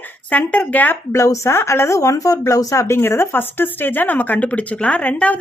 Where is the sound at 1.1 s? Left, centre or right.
Left.